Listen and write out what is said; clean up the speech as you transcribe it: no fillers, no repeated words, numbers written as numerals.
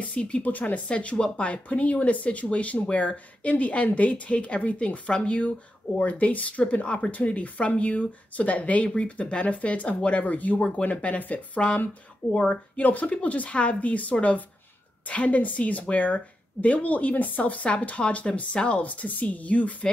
See people trying to set you up by putting you in a situation where in the end they take everything from you, or they strip an opportunity from you so that they reap the benefits of whatever you were going to benefit from. Or, you know, some people just have these sort of tendencies where they will even self-sabotage themselves to see you fail.